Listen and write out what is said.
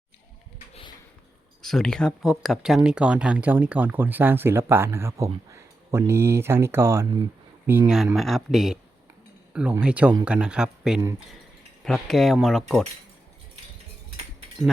สวัสดีครับ พบกับช่างนิกรทางช่องนิกรคนสร้างศิลปะนะครับผม วันนี้ช่างนิกรมีงานมาอัปเดต ลงให้ชมกันนะครับ เป็น พระแก้วมรกต